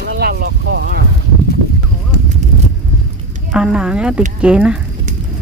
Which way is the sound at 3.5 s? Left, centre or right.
Centre.